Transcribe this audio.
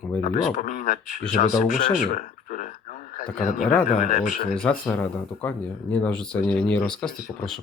Aby wspominać czasy I żeby dał ogłoszenie. przeszłe, które Taka rada, zacna rada, dokładnie. Nie narzucenie, nie rozkaz, tylko proszę.